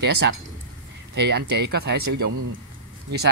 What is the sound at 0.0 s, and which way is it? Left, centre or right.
Speech, right.